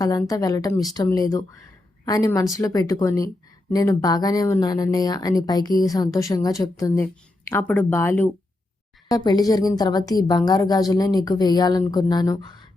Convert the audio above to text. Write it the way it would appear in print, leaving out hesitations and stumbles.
అదంతా వెళ్ళటం ఇష్టం లేదు అని మనసులో పెట్టుకొని నేను బాగానే ఉన్నానన్నయ్య అని పైకి సంతోషంగా చెప్తుంది. అప్పుడు బాలు, పెళ్లి జరిగిన తర్వాత ఈ బంగారు గాజుల్ని నీకు వేయాలనుకున్నాను.